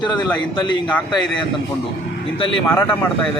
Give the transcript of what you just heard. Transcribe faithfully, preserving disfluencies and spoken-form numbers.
ಗೊತ್ತಿರೋದಿಲ್ಲ ಇಂಥಲ್ಲಿ ಹಿಂಗೆ ಆಗ್ತಾ ಇದೆ ಅಂತ ಅಂದ್ಕೊಂಡು, ಇಂಥಲ್ಲಿ ಮಾರಾಟ ಮಾಡ್ತಾ ಇದೆ.